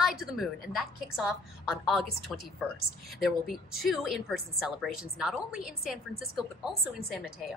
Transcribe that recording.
To the Moon, and that kicks off on August 21st. There will be two in-person celebrations, not only in San Francisco, but also in San Mateo.